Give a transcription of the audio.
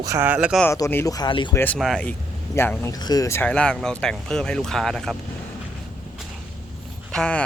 ลูกค้าแล้วก็ตัวนี้ลูกค้า request มาอีกอย่างหนึงคือชายล่างเราแต่งเพิ่มให้ลูกค้านะครับ ถ้า